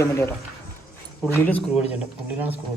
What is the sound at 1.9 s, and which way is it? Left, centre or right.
Speech, centre.